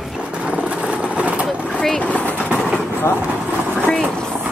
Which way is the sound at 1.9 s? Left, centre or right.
Left.